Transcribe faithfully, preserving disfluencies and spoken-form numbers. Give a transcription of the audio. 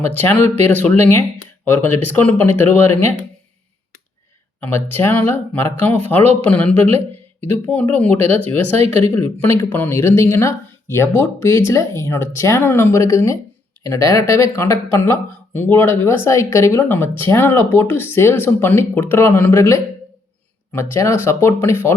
நம்ம சேனல் பேரை சொல்லுங்கள், அவர் கொஞ்சம் டிஸ்கவுண்ட் பண்ணி தருவாருங்க. நம்ம சேனலை மறக்காமல் ஃபாலோ பண்ண நண்பர்களே. இது போன்ற உங்கள்கிட்ட ஏதாச்சும் விவசாய கருவிகள் விற்பனைக்கு பண்ணணும்னு இருந்தீங்கன்னா எபோட் பேஜில் என்னோடய சேனல் நம்பர் இருக்குதுங்க. என்னை டைரெக்டாகவே காண்டாக்ட் பண்ணலாம். உங்களோட விவசாய கருவிகளும் நம்ம சேனலில் போட்டு சேல்ஸும் பண்ணி கொடுத்துடலாம் நண்பர்களே. நம்ம சேனலை சப்போர்ட் பண்ணி ஃபாலோ.